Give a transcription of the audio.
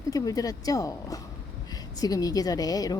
예쁘게 물들었죠? 지금 이 계절에.